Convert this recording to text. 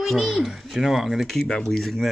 We need. Do you know what? I'm going to keep that Weezing there.